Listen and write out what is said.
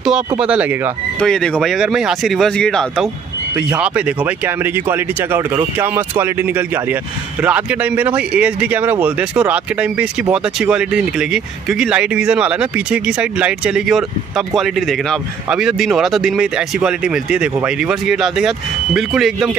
तो आपको पता लगेगा। तो ये देखो भाई, अगर मैं यहाँ से रिवर्स गियर डालता हूँ तो यहाँ पे देखो भाई कैमरे की क्वालिटी चेकआउट करो, क्या मस्त क्वालिटी निकल के आ रही है। रात के टाइम पे ना भाई AHD camera बोलते हैं इसको, रात के टाइम पे इसकी बहुत अच्छी क्वालिटी निकलेगी क्योंकि लाइट विजन वाला ना, पीछे की साइड लाइट चलेगी और तब क्वालिटी देखना आप। अभी तो दिन हो रहा तो दिन में ऐसी क्वालिटी मिलती है। देखो भाई रिवर्स गियर डालते के साथ बिल्कुल एकदम।